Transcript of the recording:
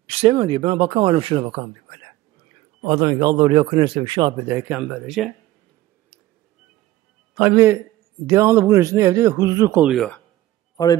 İstemiyorum diyor. Ben bakamadım şuna bakalım diyor böyle. Adam yalvarıyor, yakınıyor, bir şey yapıyor derken böylece. Tabi devamlı bunun üstünde evde de huzursuzluk oluyor. Arada.